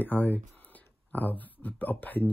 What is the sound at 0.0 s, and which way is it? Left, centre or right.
Speech, left.